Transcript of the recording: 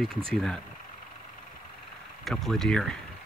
You can see that. A couple of deer.